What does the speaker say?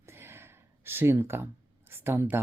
Шинка стандарт.